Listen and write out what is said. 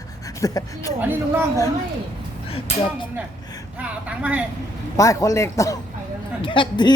อันนี้ลูกน้องผม ลูกน้องผมเนี่ยถ้าเอาตังค์มาให้ ไปคนเล็กต้อง แดดดี